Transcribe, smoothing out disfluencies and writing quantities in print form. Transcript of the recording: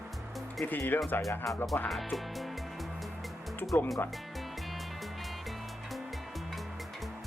วิธีเริ่มใส่ยางครับเราก็หาจุกลมก่อน